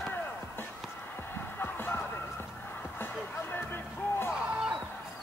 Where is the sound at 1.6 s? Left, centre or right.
Left.